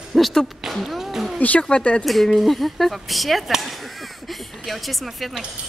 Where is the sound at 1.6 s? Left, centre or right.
Left.